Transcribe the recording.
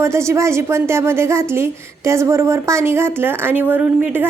गवताची भाजी पण त्यामध्ये घातली, त्याचबरोबर पाणी घातलं आणि वरून मीठ.